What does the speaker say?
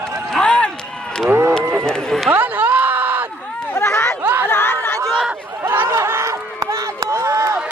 हान हान. अरे हान, अरे हान, राजू, राजू, हान, राजू.